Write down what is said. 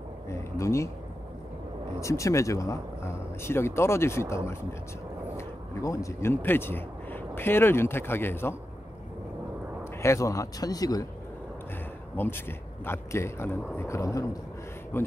눈이 침침해지거나 시력이 떨어질 수 있다고 말씀드렸죠. 그리고 이제 윤폐지에 폐를 윤택하게 해서 해소나 천식을 멈추게, 낫게 하는 그런 흐름들. 이건.